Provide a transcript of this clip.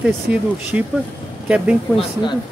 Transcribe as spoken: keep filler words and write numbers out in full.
Tecido chipa, que é bem conhecido.